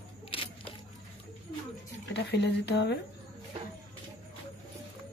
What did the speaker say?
এটা ফেলে দিতে হবে।